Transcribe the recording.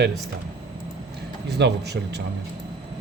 Stan. I znowu przeliczamy.